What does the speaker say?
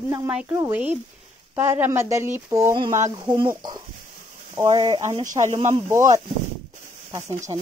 Ng microwave para madali pong maghumok or ano siya, lumambot. Pasensya.